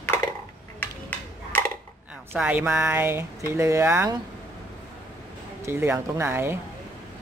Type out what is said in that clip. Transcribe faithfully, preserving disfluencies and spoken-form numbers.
อ้าวใส่ไม้สีเหลือง สีเหลืองตรงไหน